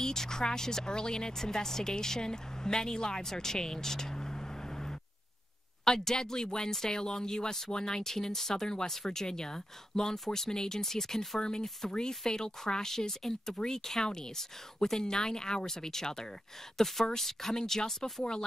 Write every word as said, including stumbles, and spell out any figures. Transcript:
Each crashes early in its investigation, many lives are changed. A deadly Wednesday along U S one nineteen in southern West Virginia. Law enforcement agencies confirming three fatal crashes in three counties within nine hours of each other. The first coming just before eleven.